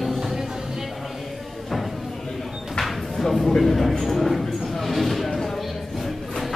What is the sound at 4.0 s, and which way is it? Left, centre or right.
Speech, centre.